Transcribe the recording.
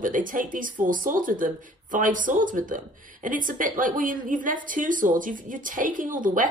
But they take these 4 swords with them, 5 swords with them. And it's a bit like, well, you've left 2 swords, you're taking all the weapons.